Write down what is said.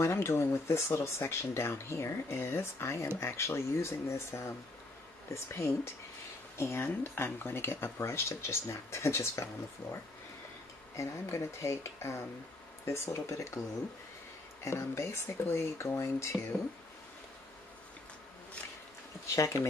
What I'm doing with this little section down here is I am actually using this paint, and I'm going to get a brush that just knocked, just fell on the floor, and I'm going to take this little bit of glue, and I'm basically going to check and